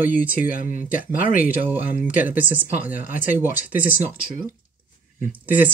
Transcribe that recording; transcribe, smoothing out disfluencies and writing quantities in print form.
You to get married or get a business partner. I tell you what, this is not true. This is